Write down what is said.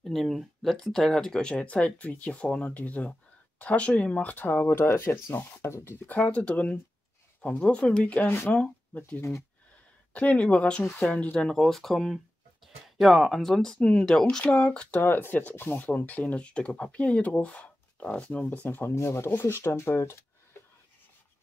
In dem letzten Teil hatte ich euch ja gezeigt, wie ich hier vorne diese Tasche gemacht habe. Da ist jetzt noch also diese Karte drin vom Würfelweekend, ne? Mit diesen kleinen Überraschungsteilen, die dann rauskommen. Ja, ansonsten der Umschlag, da ist jetzt auch noch so ein kleines Stück Papier hier drauf. Da ist nur ein bisschen von mir was drauf gestempelt.